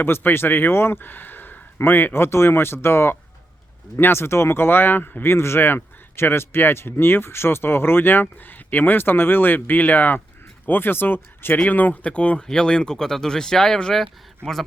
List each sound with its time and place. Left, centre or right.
0.0 s speech: left
11.5 s speech: left; by 14.6 s centre